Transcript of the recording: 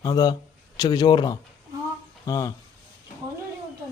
അതാ ഉച്ചക്ക് ചോറിനോ? ആ.